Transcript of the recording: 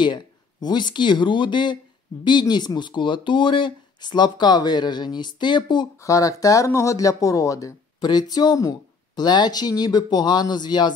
Вузькі груди, бідність мускулатури, слабка вираженість типу, характерного для породи. При цьому плечі ніби погано зв'язані.